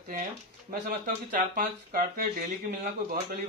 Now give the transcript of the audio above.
हैं। मैं समझता हूँ कि 4-5 कार्ट्रिज डेली की मिलना कोई बहुत बड़ी।